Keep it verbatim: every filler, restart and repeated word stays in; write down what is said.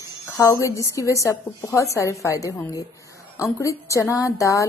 खाओगे, जिसकी वजह से आपको बहुत सारे फायदे होंगे। अंकुरित चना दाल।